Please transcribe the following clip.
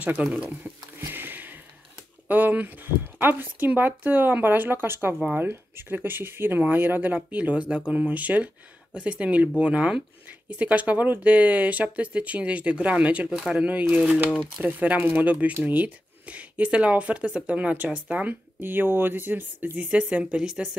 Așa că nu luăm. A schimbat ambalajul la cașcaval și cred că și firma era de la Pilos, dacă nu mă înșel. Ăsta este Milbona. Este cașcavalul de 750 de grame, cel pe care noi îl preferam în mod obișnuit. Este la ofertă săptămâna aceasta. Eu zisesem pe listă să